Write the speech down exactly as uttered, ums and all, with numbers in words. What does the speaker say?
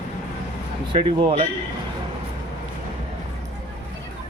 సైడ్కి పోవాలి.